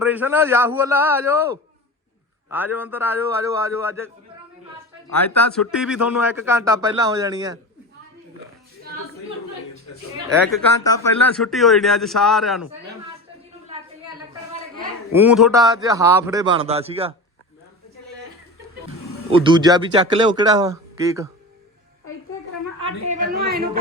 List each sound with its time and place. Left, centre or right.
0.0 s a man's voice: centre
5.7 s a man's voice: centre
10.2 s a man's voice: centre
10.8 s a man's voice: centre
15.1 s a man's voice: centre
19.3 s a man's voice: centre
22.8 s a woman's voice: centre